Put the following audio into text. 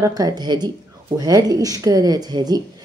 هذه وهاد الإشكالات هذه.